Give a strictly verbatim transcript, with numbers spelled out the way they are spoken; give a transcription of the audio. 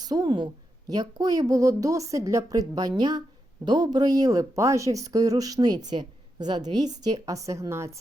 Суму, якої було досить для придбання доброї лепажівської рушниці за двісті асигнацій.